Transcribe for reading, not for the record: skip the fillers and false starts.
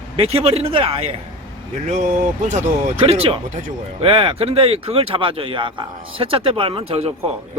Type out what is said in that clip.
맥혀버리는 거야, 아예. 연료 분사도 그렇죠. 못 해주고요. 예, 그런데 그걸 잡아줘, 야가. 세차 때 밟으면 더 좋고.